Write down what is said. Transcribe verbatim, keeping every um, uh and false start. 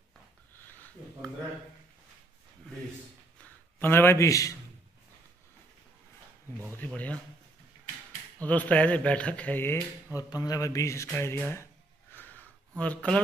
पंद्रह बीस। पंद्रह बाई बीस, बहुत ही बढ़िया। और दोस्तों ऐसे बैठक है ये, और पंद्रह बाई बीस इसका एरिया है। और कलर।